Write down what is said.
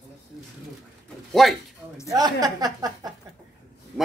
White.